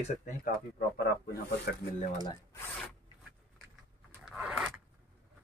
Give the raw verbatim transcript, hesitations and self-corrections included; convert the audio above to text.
देख सकते हैं काफ़ी प्रॉपर आपको यहाँ पर कट मिलने वाला है।